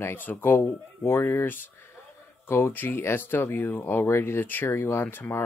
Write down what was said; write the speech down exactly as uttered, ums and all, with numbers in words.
Night. So go Warriors, go G S W, all ready to cheer you on tomorrow.